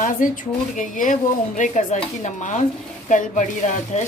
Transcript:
नमाज़ें छूट गई है, वो उम्र कज़ा की नमाज़ कल बड़ी रात है।